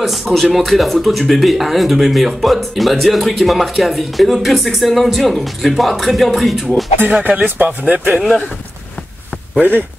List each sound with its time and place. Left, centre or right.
0.0 s speech: centre
0.3 s speech: centre
7.1 s speech: right